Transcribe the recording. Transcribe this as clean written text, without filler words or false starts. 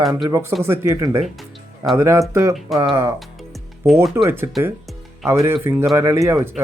Planetary ബോക്സൊക്കെ set ചെയ്തിട്ടുണ്ട്. അതിനകത്ത് pot വെച്ചിട്ട് അവർ ഫിംഗർ അരളിയ വെച്ച്.